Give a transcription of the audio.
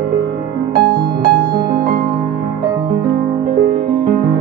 (no speech)